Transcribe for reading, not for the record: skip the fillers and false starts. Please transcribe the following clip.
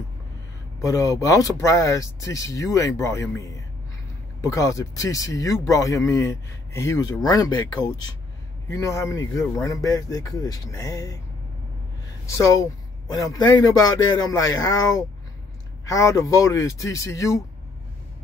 But I'm surprised TCU ain't brought him in. Because if TCU brought him in and he was a running back coach, you know how many good running backs they could snag? So when I'm thinking about that, I'm like, how devoted is TCU?